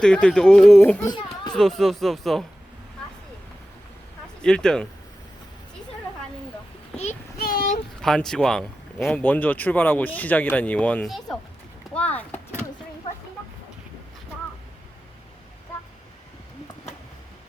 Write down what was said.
1등 1등 1등. 오오. 스톱 스톱 스톱 스톱. 다시. 다시. 1등. 시소로 가는 거. 1등. 반치광. 먼저 출발하고 시작이라니 원. 시소. 1, 2, 3, 4 시작. 시작. 시작.